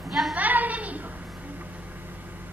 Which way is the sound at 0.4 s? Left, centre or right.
Right.